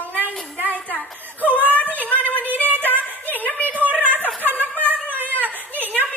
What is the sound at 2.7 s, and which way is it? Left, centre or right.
Music, left.